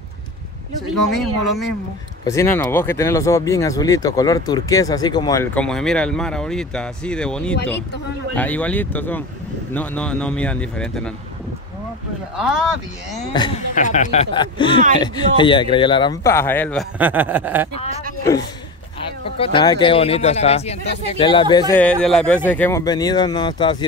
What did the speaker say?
Sí, lo mismo, lo mismo. Pues sí, no, vos que tenés los ojos bien azulitos, color turquesa, así como se mira el mar ahorita, así de bonito. Igualitos son. Ah, igualitos son. No, no, no miran diferente, no. No, pues, ah, bien. Ay, Dios. Ella creyó la gran paja, Elba. Ah, bien. Ay, qué bonito está. De las veces que hemos venido no está así.